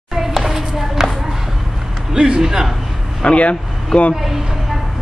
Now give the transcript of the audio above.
I'm losing it now. And again, go on.